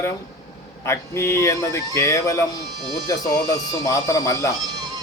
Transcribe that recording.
അഗ്നി എന്നത് കേവലം ഊർജസ്രോതസ്സ് മാത്രമല്ല.